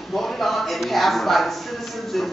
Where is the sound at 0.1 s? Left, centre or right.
Centre.